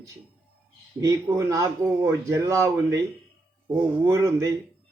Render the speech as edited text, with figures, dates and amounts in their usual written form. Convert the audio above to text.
మీకు నాకు ఓ జిల్లా ఉంది, ఓ ఊరుంది.